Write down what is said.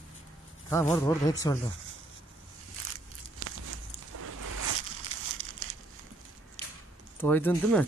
Tamam orada hepsi orada. Doydun değil mi?